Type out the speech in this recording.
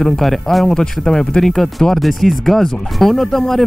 În care ai o motocicletă mai puternică, doar deschizi gazul. O notă mare.